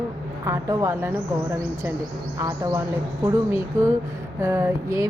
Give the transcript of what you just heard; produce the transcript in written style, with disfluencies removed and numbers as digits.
Auto వాళ్ళను గౌరవించండి. Auto వాళ్ళు ఎప్పుడూ మీకు ఏ.